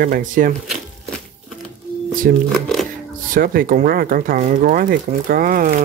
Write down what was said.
Các bạn xem shop thì cũng rất là cẩn thận, gói thì cũng có.